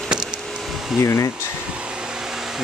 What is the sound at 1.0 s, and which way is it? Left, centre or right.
Speech, left.